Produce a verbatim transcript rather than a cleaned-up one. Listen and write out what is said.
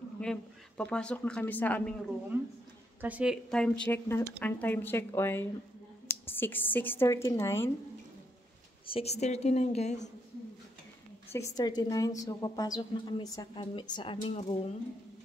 Ngayon, papasok na kami sa aming room. Kasi time check na, ang time check ay six, six thirty-nine. six thirty-nine, guys. six thirty-nine. So, papasok na kami sa, kami, sa aming room.